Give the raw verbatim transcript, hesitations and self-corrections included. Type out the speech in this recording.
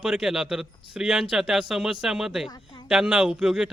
वापर केला तर स्त्रियांच्या त्या समस्यामध्ये त्यांना उपयोगी.